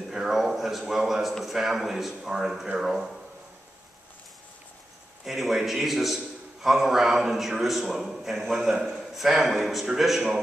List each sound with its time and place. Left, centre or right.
0.1 s a man's voice: centre
5.2 s a man's voice: centre